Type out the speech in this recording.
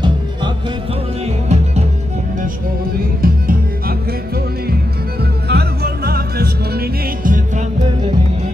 Ακριτώνει, με σχολή, ακριτώνει, αργονάτες κομινοί και τραντελοί.